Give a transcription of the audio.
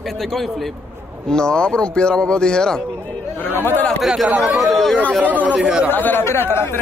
Este coin flip. No, pero un piedra, papel o tijera. Pero vamos hasta las 3, hasta las 3. Yo digo piedra, papel o tijera. Hasta las 3, hasta las 3.